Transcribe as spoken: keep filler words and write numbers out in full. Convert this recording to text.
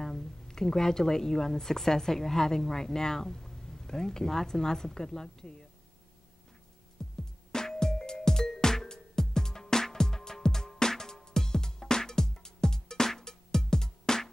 Um, congratulate you on the success that you're having right now. Thank you. Lots and lots of good luck to you.